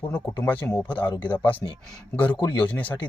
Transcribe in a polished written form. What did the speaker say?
पूर्ण कुटुंबाची मोफत आरोग्य तपासणी, घरकुल योजनेसाठी.